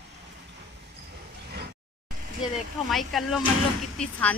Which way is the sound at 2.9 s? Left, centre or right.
Centre.